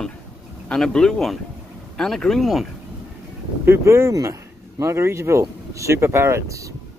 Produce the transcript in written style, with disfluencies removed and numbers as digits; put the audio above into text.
And a blue one. And a green one. Boom boom. Margaritaville. Super parrots.